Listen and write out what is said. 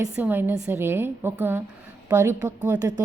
అయినా సరే ఒక పరిపక్వతతో.